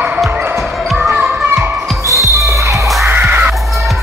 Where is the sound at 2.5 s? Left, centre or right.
Right.